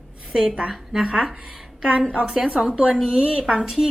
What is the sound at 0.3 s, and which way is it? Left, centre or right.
Speech, right.